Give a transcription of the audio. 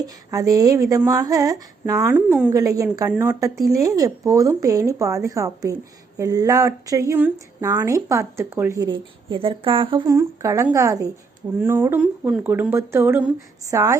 அதே விதமாக நானும் உங்களை என் கண்ணோட்டத்திலே எப்போதும் பேணி பாதுகாப்பேன். எல்லாவற்றையும் நானே பார்த்து கொள்கிறேன். எதற்காகவும் கலங்காதே. உன்னோடும் உன் குடும்பத்தோடும் சாய்.